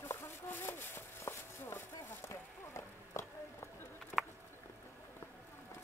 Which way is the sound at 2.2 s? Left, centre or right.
Left.